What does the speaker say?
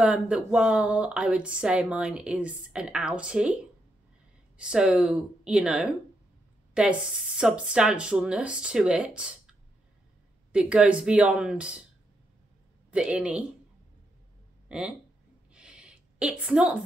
That while I would say mine is an outie, so, you know, there's substantialness to it that goes beyond the innie. It's not